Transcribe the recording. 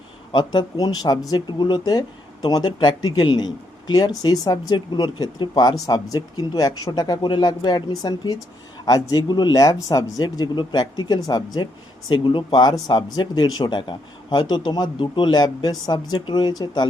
অর্থাৎ কোন সাবজেক্টগুলোতে তোমাদের প্র্যাকটিক্যাল নেই, ক্লিয়ার? সেই সাবজেক্টগুলোর ক্ষেত্রে পার সাবজেক্ট কিন্তু 100 টাকা করে লাগবে অ্যাডমিশান ফিজ। আর যেগুলো ল্যাব সাবজেক্ট, যেগুলো প্র্যাকটিক্যাল সাবজেক্ট, সেগুলো পার সাবজেক্ট 150 টাকা। হয়তো তোমার দুটো lab base subject রয়েছে, তাহলে।